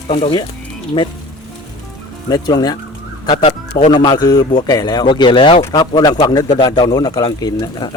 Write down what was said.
ตรงนี้เม็ดช่วงเนี้ย ถ้าตัดโปนออกมาคือบัวแก่แล้ว บัวเกแล้ว ครับกำลังฟังนึกกระดานตอนนู้นน่ะกำลังกินนะ